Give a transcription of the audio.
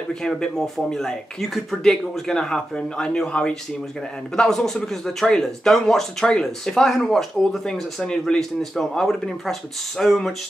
It became a bit more formulaic. You could predict what was going to happen. I knew how each scene was going to end. But that was also because of the trailers. Don't watch the trailers. If I hadn't watched all the things that Sony had released in this film, I would have been impressed with so much